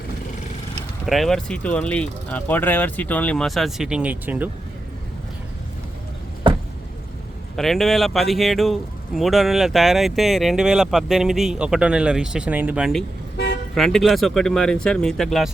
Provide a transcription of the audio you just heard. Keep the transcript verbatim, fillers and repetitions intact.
Driver seat only, co driver seat only massage seating ఇచ్చిండు. రెండు వేల పదిహేడు మూడో నెల తయారైతే రెండు వేల పద్దెనిమిది ఒకటో నెల రిజిస్ట్రేషన్ అయింది బండి. ఫ్రంట్ గ్లాస్ ఒక్కటి మారింది సార్, మిగతా గ్లాస్.